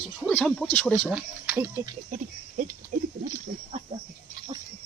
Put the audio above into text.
সরে এসো, আমি বলছি সরে এসো। এই এদিক এদিক এদিক এদিক, আস্তে আস্তে আস্তে।